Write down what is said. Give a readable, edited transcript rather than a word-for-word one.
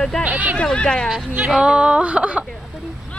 A guy, a picture of a guy ah. He read the apa ni?